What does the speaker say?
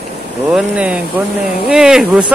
Kuning, kuning. Ih, rusak.